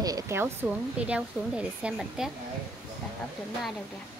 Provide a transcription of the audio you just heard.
Để kéo xuống video xuống để xem bản test. Giải pháp tuyến 3 đều đẹp.